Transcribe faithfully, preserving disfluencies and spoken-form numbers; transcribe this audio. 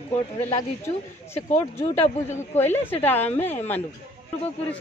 କୋର୍ଟରେ ଲାଗିଛୁ, ସେ କୋର୍ଟ ଯେଉଁଟା କହିଲେ ସେଟା ଆମେ ମାନିବୁ।